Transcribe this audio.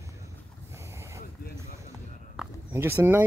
And just a nice